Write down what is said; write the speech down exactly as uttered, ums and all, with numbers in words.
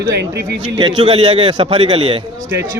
तो entry fees ही। Statue का लिया गया, सफारी का लिया है? स्टैचू।